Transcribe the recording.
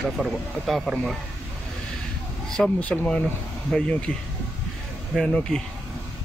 अता फरमा। सब मुसलमान भाइयों की, बहनों की।